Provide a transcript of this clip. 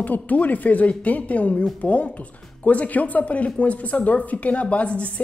AnTuTu ele fez 81 mil pontos, coisa que outros aparelhos com esse processador ficam na base de